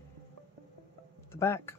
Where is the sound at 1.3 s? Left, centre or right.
Centre.